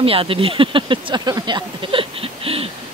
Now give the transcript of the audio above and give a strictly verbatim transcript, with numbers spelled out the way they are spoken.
아들이. 쪼름이 아들.